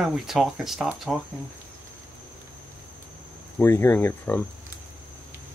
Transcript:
We talk and stop talking. Where are you hearing it from?